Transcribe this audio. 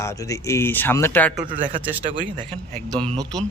যদি এই সামনের টায়ারটা একটু দেখার চেষ্টা করি, দেখেন একদম নতুন।